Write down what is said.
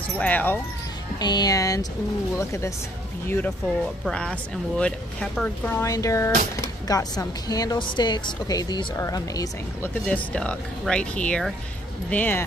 Well. And ooh, look at this beautiful brass and wood pepper grinder. Got some candlesticks. Okay, these are amazing. Look at this duck right here. Then